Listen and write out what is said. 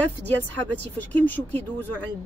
ديال صحاباتي فاش كيمشيو كيدوزو عند.